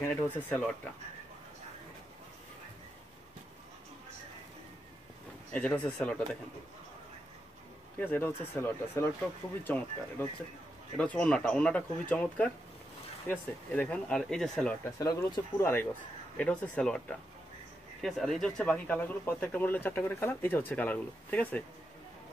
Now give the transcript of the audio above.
এটা হচ্ছে সালোয়ারটা, এই যেটা হচ্ছে সালোয়ারটা দেখেন, ঠিক আছে। এটা হচ্ছে সালোয়ারটা, সালোয়ারটা খুবই চমৎকার। এটা হচ্ছে ওড়নাটা, ওড়নাটা খুবই চমৎকার, ঠিক আছে। এ দেখেন, আর এই যে সালোয়ারটা, সালোয়ারগুলো হচ্ছে পুরো 2.5 গজ। এটা হচ্ছে সালোয়ারটা, ঠিক আছে। আর এই যে হচ্ছে বাকি কালারগুলো, প্রত্যেকটা মডেলের 4টা করে কালার। এই যে হচ্ছে কালারগুলো, ঠিক আছে।